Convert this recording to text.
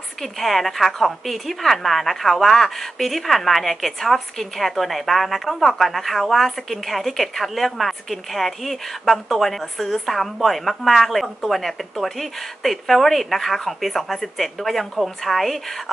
สกินแคร์นะคะของปีที่ผ่านมานะคะว่าปีที่ผ่านมาเนี่ยเกดชอบสกินแคร์ตัวไหนบ้างนะต้องบอกก่อนนะคะว่าสกินแคร์ที่เกดคัดเลือกมาสกินแคร์ที่บางตัวเนี่ยซื้อซ้ำบ่อยมากๆเลยบางตัวเนี่ยเป็นตัวที่ติด favorite นะคะของปี 2017 ด้วยยังคงใช้